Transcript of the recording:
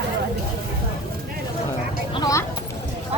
Ano ah?